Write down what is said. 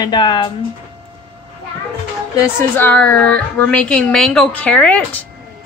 And this is our, we're making mango carrot.